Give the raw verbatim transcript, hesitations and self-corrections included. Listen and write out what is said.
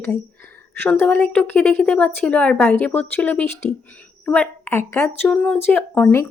তাই সন্ধ্যাবেলা একটু খিদে খিদে পাচ্ছিলো আর বাইরে পড়ছিল বৃষ্টি। এবার একার জন্য যে অনেক।